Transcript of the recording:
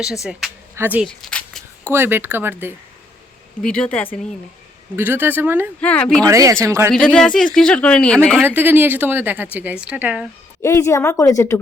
এসেছে হাজির। কই বেড কভার দে। ভিডিওতে আছে, নিয়ে নে। ভিডিওতে আছে মানে? হ্যাঁ, ঘরেই আছে, আমি ঘরের ভিডিওতে আছে, স্ক্রিনশট করে নিয়ে নে। আমি ঘরের থেকে নিয়ে এসে তোমাদের দেখাচ্ছি গাইস। টাটা। এই যে আমার কলেজের।